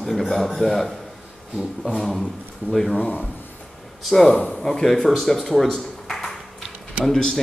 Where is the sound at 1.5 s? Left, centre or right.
Centre.